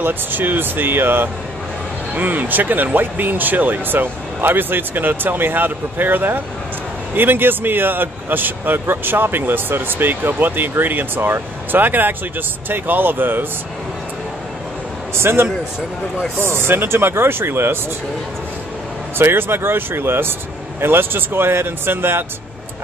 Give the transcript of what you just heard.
Let's choose the chicken and white bean chili. So obviously it's going to tell me how to prepare that. Even gives me a shopping list, so to speak, of what the ingredients are. So I can actually just take all of those, send them to my phone. Send them to my grocery list. Okay. So here's my grocery list, and let's just go ahead and send that.